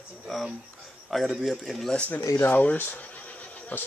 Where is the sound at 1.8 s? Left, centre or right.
Left.